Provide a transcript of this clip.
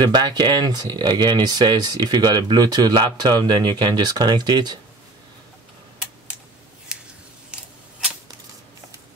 The back end, again, it says if you got a Bluetooth laptop, then you can just connect it.